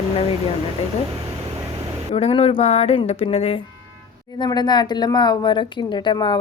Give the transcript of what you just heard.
Video ആണ് കേട്ടോ ഇത്. ഇവിടെ ഇങ്ങനെ ഒരുപാടുണ്ട്. പിന്നെ ഇത് നമ്മുടെ നാട്ടിലെ മാവ് മരമൊക്കെ ഉണ്ട് കേട്ടോ. മാവ്.